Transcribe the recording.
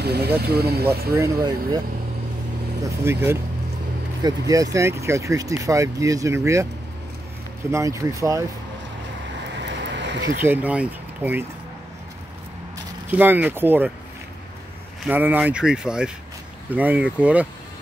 And I got two of them, left rear and the right rear. Definitely good. It's got the gas tank. It's got 55 gears in the rear. It's a 935. I should say 9 point. It's a 9.25. Not a 935. It's a 9.25.